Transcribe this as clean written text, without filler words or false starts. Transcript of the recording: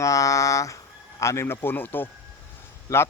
Mga anim na puno to. Lahat.